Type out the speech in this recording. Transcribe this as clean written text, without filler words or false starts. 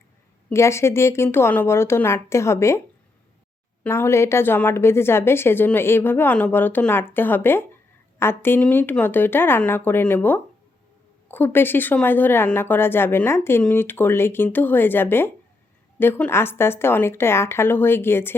গ্যাসে দিয়ে কিন্তু অনবরত নাড়তে হবে, না হলে এটা জমাট বেঁধে যাবে, সেজন্য এইভাবে অনবরত নাড়তে হবে। আর 3 মিনিট মতো এটা রান্না করে নেব। খুব বেশি সময় ধরে রান্না করা যাবে না, 3 মিনিট করলেই কিন্তু হয়ে যাবে। দেখুন আস্তে আস্তে অনেকটাই আঠালো হয়ে গিয়েছে।